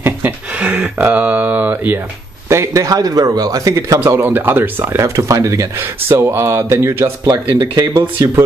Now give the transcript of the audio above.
Yeah. They hide it very well. I think it comes out on the other side. I have to find it again. So then you just plug in the cables, you put